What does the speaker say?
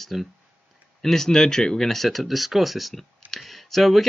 In this NerdeTrix, we're going to set up the score system. So we're